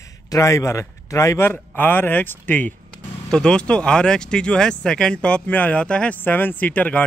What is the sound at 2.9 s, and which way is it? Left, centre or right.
Speech, centre.